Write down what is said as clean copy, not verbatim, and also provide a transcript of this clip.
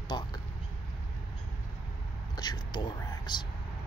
Fuck. Look at your thorax.